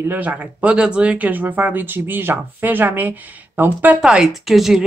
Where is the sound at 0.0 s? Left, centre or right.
Right.